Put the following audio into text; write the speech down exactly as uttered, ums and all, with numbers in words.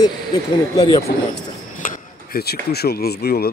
Ve konutlar yapılmakta. E, çıkmış olduğunuz bu yola.